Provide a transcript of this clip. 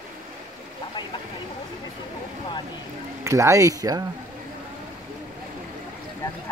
Gleich, ja.